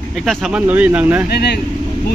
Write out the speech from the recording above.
Ekta saman lobi nang na. Nai, nai.